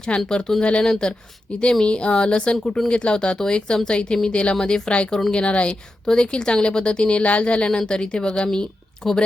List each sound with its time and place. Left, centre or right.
0.3 s a woman's voice: centre
9.0 s a woman's voice: centre